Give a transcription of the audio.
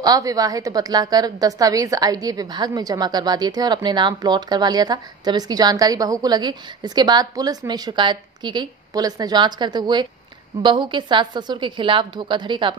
अविवाहित बतलाकर दस्तावेज आईडीए विभाग में जमा करवा दिए थे और अपने नाम प्लॉट करवा लिया था। जब इसकी जानकारी बहू को लगी, इसके बाद पुलिस में शिकायत की गई। पुलिस ने जांच करते हुए बहू के सास ससुर के खिलाफ धोखाधड़ी का।